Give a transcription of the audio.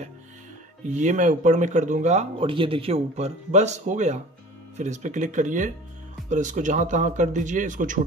ये मैं ऊपर में कर दूंगा और ये देखिए ऊपर, बस हो गया। फिर इस पर क्लिक करिए और इसको जहाँ तहाँ कर दीजिए, इसको छोटा।